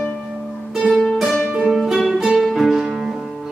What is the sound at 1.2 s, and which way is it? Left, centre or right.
Music, centre.